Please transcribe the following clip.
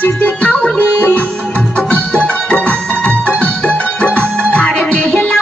दिखाउली। अरे मेहला।